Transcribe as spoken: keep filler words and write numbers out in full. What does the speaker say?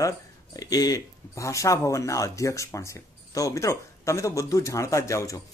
એ ભાષા ભવનના અધ્યક્ષ પણ છે. તો મિત્રો, તમે તો બધું જાણતા જ જાઓ છો.